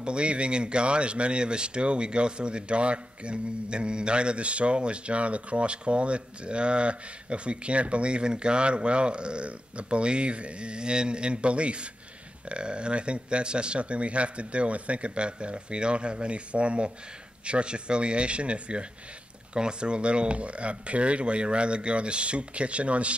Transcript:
Believing in God, as many of us do, we go through the dark and night of the soul, as John of the Cross called it. If we can't believe in God, well, believe in belief. And I think that's something we have to do and think about that. If we don't have any formal church affiliation, if you're going through a little period where you rather go to the soup kitchen on